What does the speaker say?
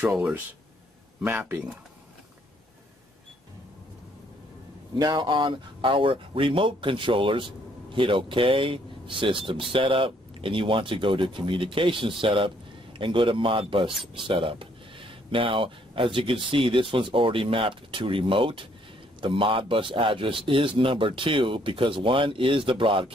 Controllers mapping. Now on our remote controllers, hit OK, System Setup, and you want to go to Communication Setup and go to Modbus Setup. Now, as you can see, this one's already mapped to remote. The Modbus address is number 2 because 1 is the broadcast.